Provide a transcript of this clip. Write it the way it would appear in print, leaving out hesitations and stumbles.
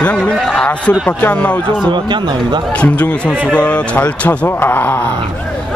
그냥 우린 아소리밖에 안 나오죠. 아소리밖에 안 나옵니다. 김종혁 선수가 잘 차서.